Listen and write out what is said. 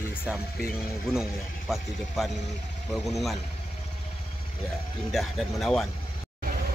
Di samping gunung ya, pas di depan pegunungan. Ya, indah dan menawan.